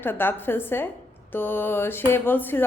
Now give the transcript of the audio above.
একটা দাঁত ফেলছে। তো সে বলছিল।